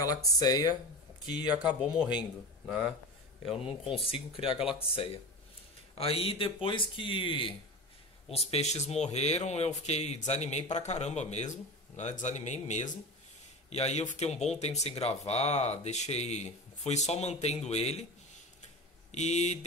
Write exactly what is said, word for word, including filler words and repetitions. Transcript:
Galaxeia que acabou morrendo, né? Eu não consigo criar Galaxeia. Aí depois que os peixes morreram, eu fiquei, desanimei pra caramba mesmo, né? Desanimei mesmo. E aí eu fiquei um bom tempo sem gravar, deixei, fui só mantendo ele. E